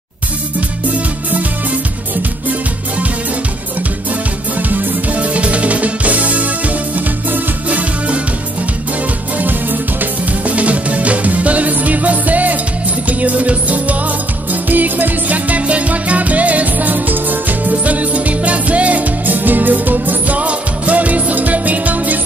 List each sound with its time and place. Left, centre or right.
4.6 s music: right
9.4 s music: right